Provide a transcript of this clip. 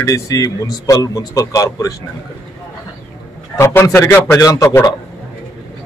DC, municipal corporation ఎన్నికలు తప్పనిసరిగా ప్రజలంతా కూడా.